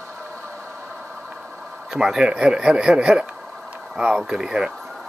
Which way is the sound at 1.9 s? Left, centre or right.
Centre.